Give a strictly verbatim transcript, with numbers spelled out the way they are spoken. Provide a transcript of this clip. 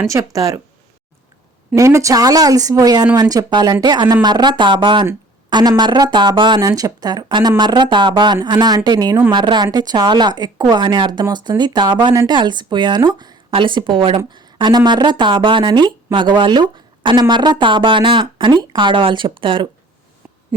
అని చెప్తారు. నేను చాలా అలసిపోయాను అని చెప్పాలంటే అనమర్ర తాబాన్, అనమర్ర తాబాన్ అని చెప్తారు. అనమర్ర తాబాన్, అన అంటే నేను, మర్ర అంటే చాలా ఎక్కువ అనే అర్థం వస్తుంది. తాబాన్ అంటే అలసిపోయాను, అలసిపోవడం. అనమర్ర తాబాన్ అని మగవాళ్ళు, అనమర్ర తాబానా అని ఆడవాళ్ళు చెప్తారు.